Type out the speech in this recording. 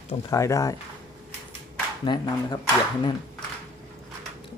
ตรงท้ายได้ แนะนำนะครับเหยียบให้แน่น